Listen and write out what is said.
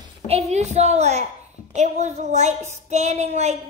If you saw it, it was like standing like